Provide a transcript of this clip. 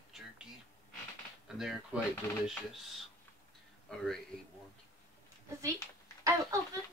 Jerky, and they're quite delicious. I already ate one. Let's see. I will open.